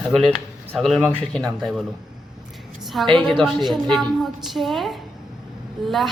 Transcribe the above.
ছাগলের মাংসের কি নাম তাই বলো? এই যে 10 রিয়াল রেডি। নাম হচ্ছে।